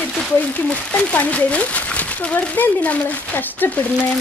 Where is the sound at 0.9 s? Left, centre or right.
Left.